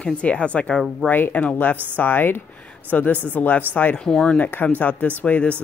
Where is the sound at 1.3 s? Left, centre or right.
Left.